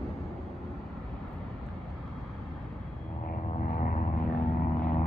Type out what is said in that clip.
(no speech)